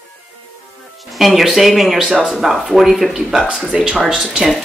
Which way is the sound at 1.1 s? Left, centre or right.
Centre.